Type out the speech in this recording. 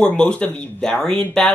For most of the variant battle.